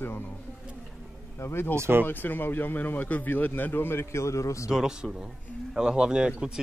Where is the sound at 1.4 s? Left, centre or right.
Left.